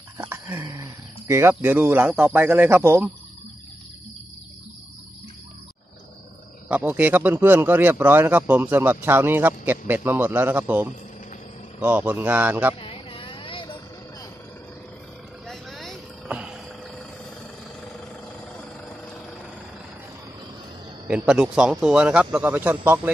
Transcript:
โอเคครับเดี๋ยวดูหลังต่อไปกันเลยครับผม ครับโอเคครับเพื่อนๆก็เรียบร้อยนะครับผมสำหรับเช้านี้ครับเก็บเบ็ดมาหมดแล้วนะครับผม ก็ผลงานครับ เป็นปลาดุก2ตัวนะครับแล้วก็ไปช่อนป๊อกเล็ก